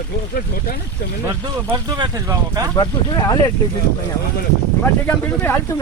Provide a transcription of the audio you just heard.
બધું વેચે જ વાવો કા? બધું છે, હાલે જ બીજું કઈ. અમારી જગ્યામાં બીજું કઈ હાલતું.